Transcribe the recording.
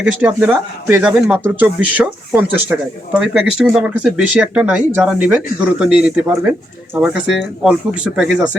প্যাকেজটি আপনারা পেয়ে যাবেন মাত্র 2450 টাকায়। তবে এই প্যাকেজটি কিন্তু আমার কাছে বেশি একটা নাই, যারা নেবেন দ্রুত নিয়ে নিতে পারবেন। আমার কাছে অল্প কিছু প্যাকেজ আছে।